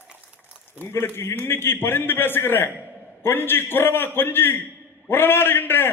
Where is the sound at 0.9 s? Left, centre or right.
Left.